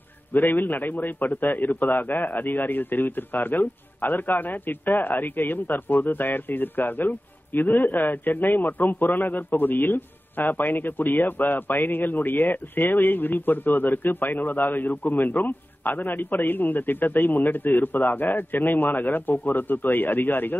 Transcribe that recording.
விரைவில் நடைமுறைப்படுத்த இருப்பதாக அதிகாரிகள் தெரிவித்திருக்கிறார்கள். அதற்கான திட்ட அறிக்கையும் தற்போது தயார் செய்திருக்கிறார்கள். இது சென்னை மற்றும் புறநகர் பகுதியில் பயணிக்கக்கூடிய பயணிகளுடைய சேவையை விரிவுபடுத்துவதற்கு பயனுள்ளதாக இருக்கும் என்றும் அதன் அடிப்படையில் இந்த திட்டத்தை முன்னெடுத்து இருப்பதாக சென்னை மாநகர போக்குவரத்து துறை அதிகாரிகள்.